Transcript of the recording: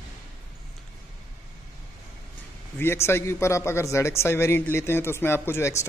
VXI के ऊपर आप अगर ZXI variant लेते हैं तो उसमें आपको जो एक्स्ट्रा